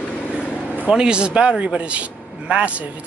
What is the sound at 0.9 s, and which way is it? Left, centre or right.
Speech, centre.